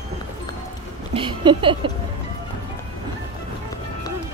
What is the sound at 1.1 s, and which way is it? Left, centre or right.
Speech, centre.